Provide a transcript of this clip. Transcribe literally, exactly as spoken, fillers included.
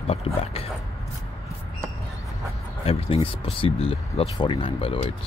Back to back. Everything is possible. That's forty-nine, by the way.